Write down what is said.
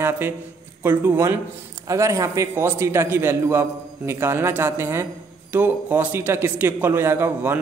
यहाँ पे equal to 1। अगर यहाँ पे कॉस थीटा की वैल्यू आप निकालना चाहते हैं तो कॉस थीटा किसके इक्वल हो जाएगा, 1।